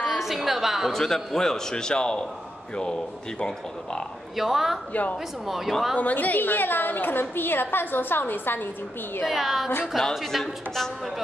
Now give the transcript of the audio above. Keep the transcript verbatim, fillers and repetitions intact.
这是新的吧？我觉得不会有学校有剃光头的吧？有啊，有。为什么？有啊。我们你毕业啦，你可能毕业了，半熟少女三你已经毕业了。对啊，就可能去当当那个。